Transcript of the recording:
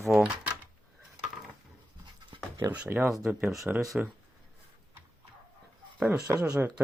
Pierwsze jazdy, pierwsze rysy. Powiem szczerze, że